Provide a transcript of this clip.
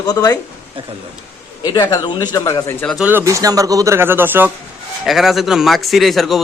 কত ভাই? 1000। এটা 1000, 19 নাম্বার কাছে ইনশাল্লাহ। চলে যাবো 20 নাম্বার কবুতরের কাছে দর্শক। এখানে আছে একদম মাক্সি রেসার কবুতর।